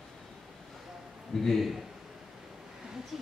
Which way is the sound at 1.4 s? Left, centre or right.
Centre.